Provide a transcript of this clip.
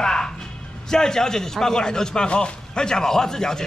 啦。现在食一100块来，都100块，还食无花枝条。